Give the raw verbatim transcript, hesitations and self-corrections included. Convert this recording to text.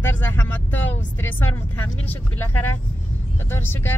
در زحمت ها و استرس ها متحمل شد، بالاخره خدا رو شکر.